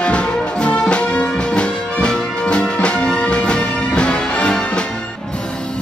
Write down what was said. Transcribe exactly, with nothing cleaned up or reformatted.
(no speech)